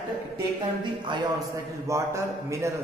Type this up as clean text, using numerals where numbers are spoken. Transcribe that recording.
Take time the ions, that is water, minerals.